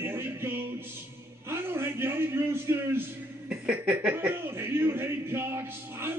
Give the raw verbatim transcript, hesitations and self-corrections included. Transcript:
You hate goats. I don't hate you hate roosters. I don't hate you hate cocks. I